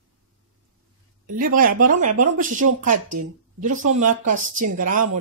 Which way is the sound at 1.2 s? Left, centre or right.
Right.